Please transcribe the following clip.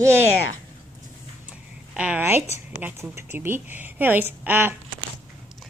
Yeah. Alright, I got some QB. Anyways,